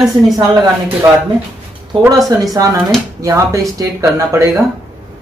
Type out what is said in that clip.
से निशान लगाने के बाद में थोड़ा सा निशान हमें यहाँ पे स्ट्रेट करना पड़ेगा।